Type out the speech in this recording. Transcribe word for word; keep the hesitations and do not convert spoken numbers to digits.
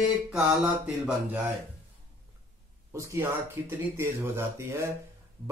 काला तिल बन जाए, उसकी आंख इतनी तेज हो जाती है।